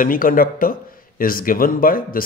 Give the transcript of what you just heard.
Semiconductor is given by the